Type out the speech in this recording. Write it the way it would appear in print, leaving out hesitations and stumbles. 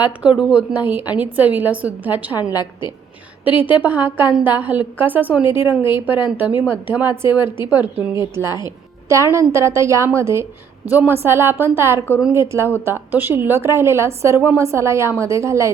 कडू होत नाही आणि चवीला सुद्धा छान लागते. तर इथे पहा, कांदा हलकासा सोनेरी रंग येईपर्यंत मी मध्यम आचेवरती परतून घेतला आहे. त्यानंतर आता यामध्ये जो मसाला आपण तयार करून घेतला होता तो शिल्लक राहिलेला सर्व मसाला यामध्ये घालायचा.